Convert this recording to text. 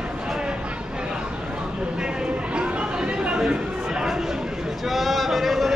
こんにちは、ベレーザ。